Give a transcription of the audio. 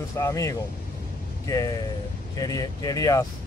Amigos que querías.